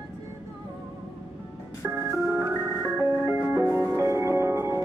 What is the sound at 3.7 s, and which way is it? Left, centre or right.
Music, right.